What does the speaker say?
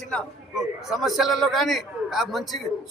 చిన్న సమస్యలలో కానీ మంచి.